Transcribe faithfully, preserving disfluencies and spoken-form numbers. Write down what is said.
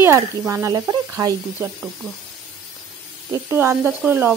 আর কি, বানালে পরে খাই দু চার টুকরো। একটু আন্দাজ করে লবণ।